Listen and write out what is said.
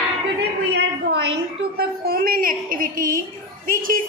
Today we are going to perform an activity which is